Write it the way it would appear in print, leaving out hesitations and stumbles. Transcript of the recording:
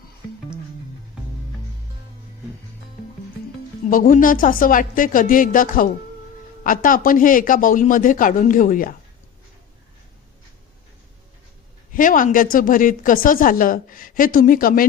बघूनच असं वाटते कधी एकदा खाऊ. आता आपण हे एका बाउलमध्ये काढून घेऊया. हे वांग्याचं भरीत कसं झालं हे तुम्ही कमेंट.